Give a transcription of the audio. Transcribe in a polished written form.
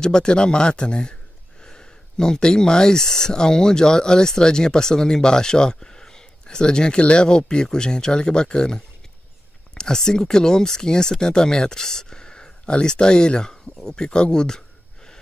De bater na mata, né? Não tem mais aonde. Olha a estradinha passando ali embaixo, ó. A estradinha que leva ao pico, gente. Olha que bacana. A 5 km, 570 metros. Ali está ele, ó, o Pico Agudo.